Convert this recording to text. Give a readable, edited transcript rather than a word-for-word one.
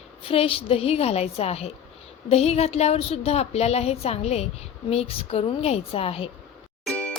Fresh दही घालायचं आहे. दही घातल्यावर सुद्धा आपल्याला हे चांगले मिक्स करून घ्यायचं आहे.